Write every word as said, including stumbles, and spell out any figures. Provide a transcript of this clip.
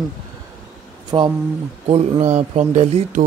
From Kol- uh, from Delhi to.